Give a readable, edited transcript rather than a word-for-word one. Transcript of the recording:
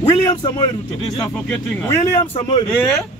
William Samoei Ruto. It is suffocating us. William Samoei Ruto.